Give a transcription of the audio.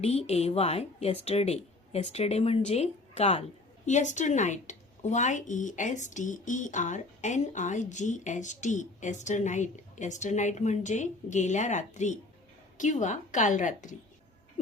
Yesterday. Yesterday म्हणजे काल. Yesternight, yesternight, yesternight. Yesternight म्हणजे गेल्या रात्री किंवा काल रात्री.